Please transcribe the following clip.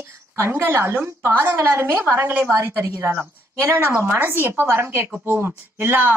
கண்களாலும் பாதங்களாலுமே வரங்களை வாரி தருகிறாளாம். ஏன்னா நம்ம மனசு எப்ப வரம் கேட்க போகும், எல்லா